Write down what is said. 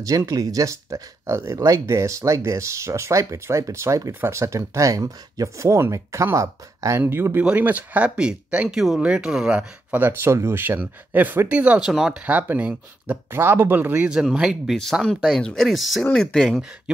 Gently, just like this, swipe it, swipe it, swipe it for a certain time. Your phone may come up and you would be very much happy. Thank you later for that solution. If it is also not happening, the probable reason might be sometimes very silly thing. You